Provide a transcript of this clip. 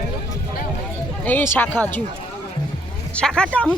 Ei sakha ju. Sakha tam.